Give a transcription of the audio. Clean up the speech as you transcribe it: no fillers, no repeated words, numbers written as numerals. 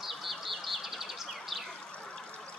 (no speech)